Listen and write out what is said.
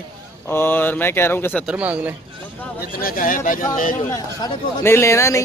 और मैं कह रहा हूँ कि 70 मांग लें। इतना का है भाईजान, ले जो। नहीं, लेना नहीं।